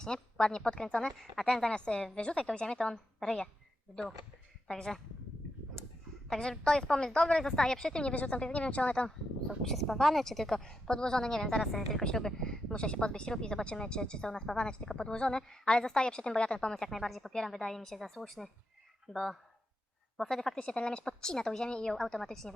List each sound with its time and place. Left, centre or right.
0.0 s speech: centre
1.2 s speech: centre
1.7 s a woman's voice: centre
4.7 s speech: centre
6.2 s speech: centre
8.0 s a woman's voice: left
9.6 s speech: centre
16.7 s a woman's voice: centre